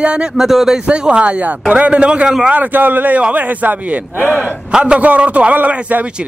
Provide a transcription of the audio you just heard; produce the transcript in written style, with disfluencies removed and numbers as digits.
Madoobaysay u haayaan. Wareedha, nimankan mucaaradka oo laleeyahay waxbay xisaabiyeen. Hadda ka hor horta waxba lama xisaabi jirin.